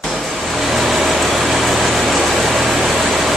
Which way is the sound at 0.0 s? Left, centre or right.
Centre.